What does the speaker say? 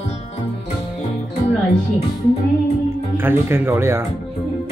Rồi gì? Cái gì kênh cầu đấy à?